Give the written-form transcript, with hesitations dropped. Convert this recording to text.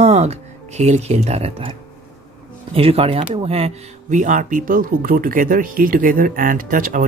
खेल खेलता रहता है। ये जो कार्ड यहाँ पे वो है, we are people who grow together, heal together and touch our।